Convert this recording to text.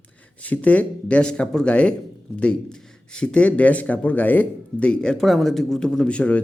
শীতে ড্যাশ কাপড় গায়ে দেই, শীতে ড্যাশ কাপড় গায়ে দেই। এরপর আমাদের একটি গুরুত্বপূর্ণ বিষয় রয়েছে।